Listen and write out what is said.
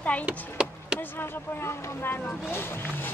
Aici. Hai să vamos a poner algo mano.